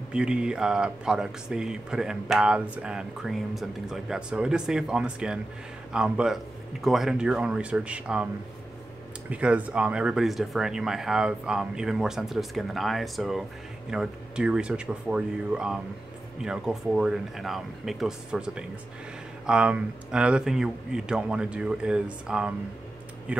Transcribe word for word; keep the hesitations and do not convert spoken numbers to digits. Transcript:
Beauty uh, products. They put it in baths and creams and things like that. So it is safe on the skin, um, but go ahead and do your own research, um, because um, everybody's different. You might have um, even more sensitive skin than I, so you know, do your research before you um, you know, go forward and, and um, make those sorts of things. Um, another thing you, you don't wanna do is um, you